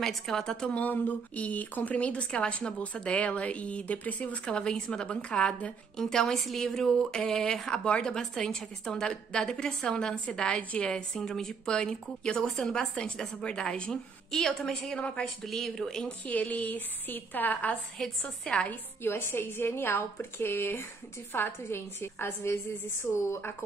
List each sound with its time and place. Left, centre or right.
0.0 s a woman's voice: centre
0.7 s a woman's voice: left
4.6 s a woman's voice: centre
5.9 s a woman's voice: centre
14.4 s a woman's voice: centre
15.0 s a woman's voice: left
15.4 s speech: centre
16.1 s a woman's voice: left
19.0 s a woman's voice: left
23.1 s speech: left